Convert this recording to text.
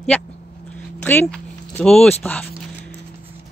Ja. Drehen. So ist brav.